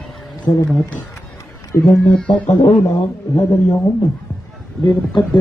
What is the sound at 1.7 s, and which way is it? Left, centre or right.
Speech, left.